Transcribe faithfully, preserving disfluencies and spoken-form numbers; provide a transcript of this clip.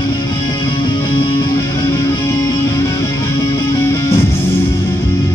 (no speech)